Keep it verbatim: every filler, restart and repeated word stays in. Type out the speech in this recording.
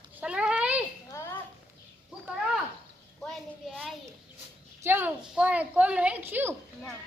સનાઈ, શું કરો? કોઈ નહીં, બે આવી. કેમ, કોઈ કોમ નહીં થયું? ના.